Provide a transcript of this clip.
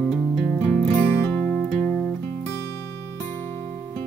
(no speech)